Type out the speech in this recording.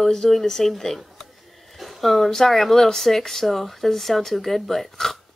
Is doing the same thing. Sorry, I'm a little sick, so it doesn't sound too good, but.